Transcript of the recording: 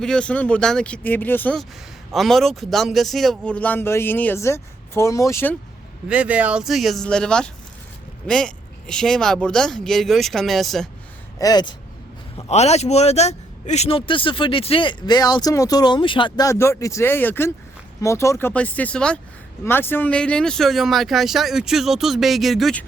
Biliyorsunuz, buradan da kilitleyebiliyorsunuz. Amarok damgasıyla vurulan böyle yeni yazı. 4Motion ve V6 yazıları var. Ve şey var burada, geri görüş kamerası. Evet. Araç bu arada 3.0 litre V6 motor olmuş. Hatta 4 litreye yakın motor kapasitesi var. Maksimum verilerini söylüyorum arkadaşlar. 330 beygir güç.